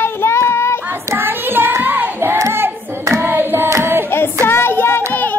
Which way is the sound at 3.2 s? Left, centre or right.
Right.